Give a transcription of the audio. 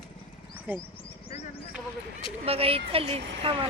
बघा, ही चालली कामाला.